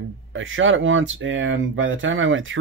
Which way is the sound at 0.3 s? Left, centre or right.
Right.